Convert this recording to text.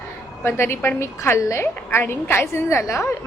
पण तरी पण मी खाल्लं आहे. आणि काय सीन झाला.